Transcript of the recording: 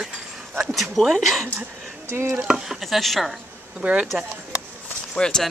What? Dude. I said shirt. We're at.